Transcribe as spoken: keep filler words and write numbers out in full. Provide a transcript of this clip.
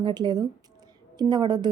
వంగట్లేదు, కింద పడొద్దు.